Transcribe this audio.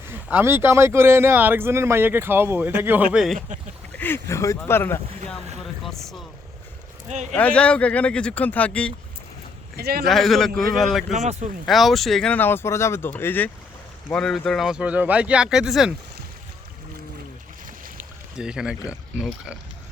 আমি কামাই করে এনে আরেকজনের মাইয়াকে খাওয়াবো, এটা কি হবে? হইতে পারে না। হ্যাঁ, যাই হোক, এখানে কিছুক্ষণ থাকি। জায়গাগুলো খুবই ভালো লাগতেছে। হ্যাঁ অবশ্যই এখানে নামাজ পড়া যাবে তো, এই যে বনের ভিতরে নামাজ পড়া যাবে। ভাই কি আখ খাইতেছেন? যে এখানে একটা নৌকা।